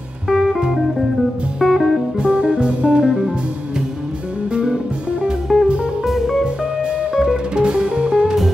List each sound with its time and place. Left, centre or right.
0.3 s music: centre
1.6 s music: centre
2.1 s music: right
4.5 s music: right
5.5 s music: centre
6.4 s music: right